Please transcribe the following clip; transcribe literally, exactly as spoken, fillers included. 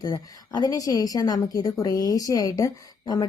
അതിനുശേഷം നമുക്കിത് കുറേശ്ശെയായിട്ട് നമ്മുടെ.